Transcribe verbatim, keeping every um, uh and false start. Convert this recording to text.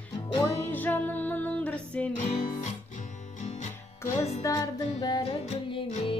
Ой, жаным, мұның дұрыс емес, қыздардың бәрі гүл емес.